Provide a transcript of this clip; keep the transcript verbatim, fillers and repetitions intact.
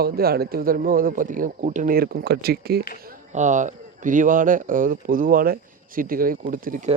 வந்து அனைத்து விதமுமே வந்து பார்த்திங்கன்னா கூட்டணி இருக்கும் கட்சிக்கு பிரிவான, அதாவது பொதுவான சீட்டுகளை கொடுத்திருக்கிறார்.